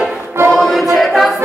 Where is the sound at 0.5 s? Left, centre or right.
Centre.